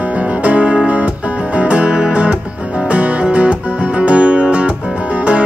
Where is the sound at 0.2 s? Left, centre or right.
Right.